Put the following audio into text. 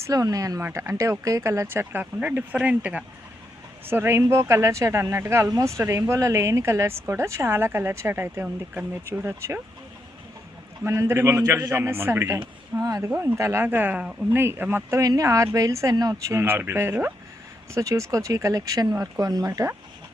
లో ఉన్నాయన్నమాట. అంటే ఒకే కలర్ చార్ట్ కాకుండా డిఫరెంట్గా. So rainbow colour chart అన్నట్టుగా ఆల్మోస్ట్ రెయిన్బోలో లేని కలర్స్ కూడా చాలా కలర్ చార్ట్ అయితే ఉంది ఇక్కడ మీరు చూడొచ్చు. మనందరం ఇది 100 చీరలు చూసాం మనం ఇంద్రధనుస్సు అంటాం. అదిగో ఇంకా అలాగా ఉన్నాయి. మొత్తం ఎన్ని 6 బైల్స్ ఎన్నో వచ్చాయని 6 బేల్స్. చెప్పారు. సో చూసుకోవచ్చు ఈ కలెక్షన్ వరకు అన్నమాట.